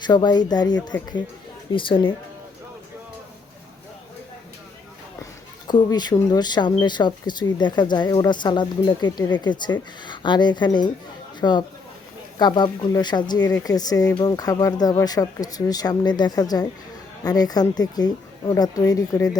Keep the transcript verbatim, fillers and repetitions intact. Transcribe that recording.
সবাই দাঁড়িয়ে থাকে পিছনে। খুবই সুন্দর, সামনে সব কিছুই দেখা যায়। ওরা সালাদগুলো কেটে রেখেছে, আর এখানেই সব কাবাবগুলো সাজিয়ে রেখেছে এবং খাবার দাবার সব কিছু সামনে দেখা যায়। আর এখান থেকেই ওরা তৈরি করে।